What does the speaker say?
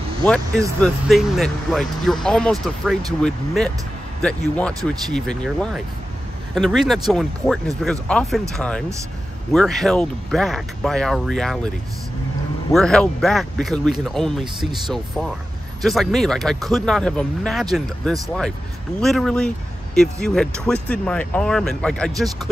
What is the thing that, like, you're almost afraid to admit that you want to achieve in your life? And the reason that's so important is because oftentimes we're held back by our realities. We're held back because we can only see so far. Just like me, like I could not have imagined this life. Literally, if you had twisted my arm and like I just could.